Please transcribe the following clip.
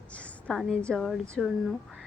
স্থানে যাওয়ার জন্য।